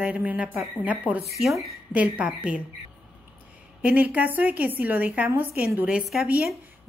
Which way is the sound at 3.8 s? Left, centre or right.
Right.